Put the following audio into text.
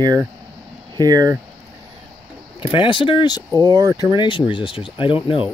Here, here. Capacitors or termination resistors? I don't know.